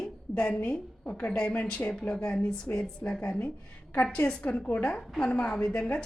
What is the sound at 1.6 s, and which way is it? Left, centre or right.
Speech, left.